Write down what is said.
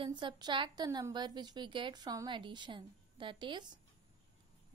Then subtract the number which we get from addition, that is